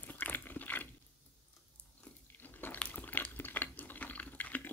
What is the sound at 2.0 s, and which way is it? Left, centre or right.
Biting, left.